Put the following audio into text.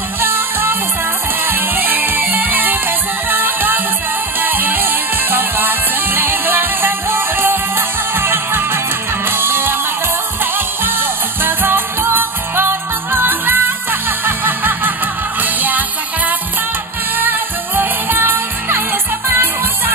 อยากจะกลับบ้านนาทุ่งลุยลายให้สบายหัวใจ